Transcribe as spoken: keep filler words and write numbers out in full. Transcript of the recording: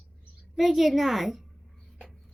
Ve yeni ay.